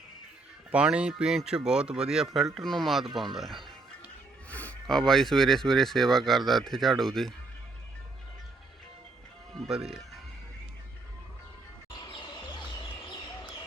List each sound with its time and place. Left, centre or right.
0.7 s speech: centre
2.6 s speech: centre
4.4 s a sound: centre
4.9 s speech: centre
9.6 s speech: centre
11.9 s music: left